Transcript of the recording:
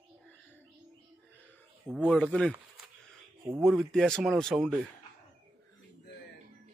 ஒவ்வொரு இடத்துலையும் ஒவ்வொரு வித்தியாசமான ஒரு சவுண்டு.